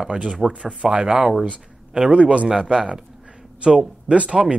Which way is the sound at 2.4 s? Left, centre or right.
Centre.